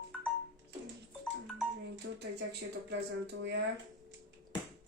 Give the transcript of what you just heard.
I tutaj tak się to prezentuje.